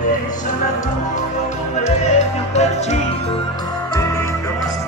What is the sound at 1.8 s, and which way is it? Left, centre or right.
Music, centre.